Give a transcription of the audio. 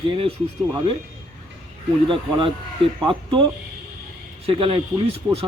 এনে সুষ্ঠুভাবে পুজোটা করাতে পারত। সেখানে পুলিশ প্রশাসন।